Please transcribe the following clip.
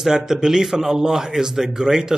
That the belief in Allah is the greatest.